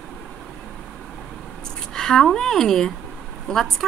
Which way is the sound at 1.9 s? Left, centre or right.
Centre.